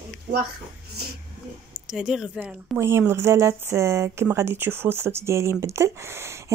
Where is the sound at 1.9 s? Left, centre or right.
Centre.